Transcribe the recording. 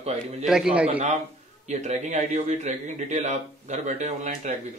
आपको आईडी मिल जाएगी, tracking ID, नाम, ये ट्रैकिंग आईडी होगी, ट्रैकिंग डिटेल आप घर बैठे ऑनलाइन ट्रैक भी।